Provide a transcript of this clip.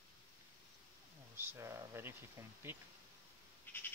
O să verific un pic.